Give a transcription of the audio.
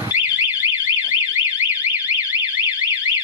Ano.